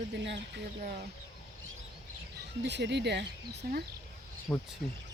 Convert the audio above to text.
দিন আর কি হলো বিষের ইডা বুঝছো না? বুঝছি।